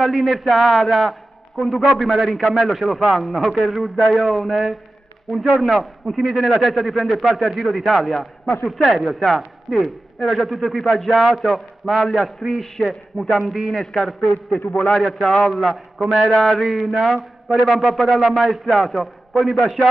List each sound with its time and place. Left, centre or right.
0.0 s a man's voice: centre